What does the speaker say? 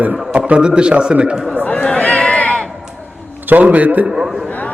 আপনাদের দেশে আছে নাকি? চলবে এতে?